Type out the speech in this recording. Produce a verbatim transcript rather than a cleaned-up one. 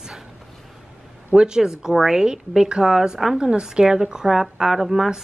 Which is great because I'm gonna scare the crap out of myself.